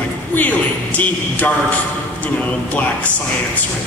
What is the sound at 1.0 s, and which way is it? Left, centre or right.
Speech, left.